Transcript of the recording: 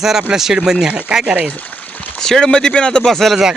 Sir आपल्या शेडमध्ये आहे, काय करायचं? शेडमध्ये पण आता बसायला जागा.